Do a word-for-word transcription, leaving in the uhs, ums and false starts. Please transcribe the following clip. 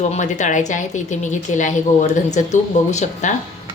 मध्ये तळायचे आहे. तर इथे मी घेतलेलं आहे गोवर्धनचं तूप, बघू शकता.